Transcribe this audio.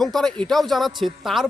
এবং তারা এটাও জানাচ্ছে তার।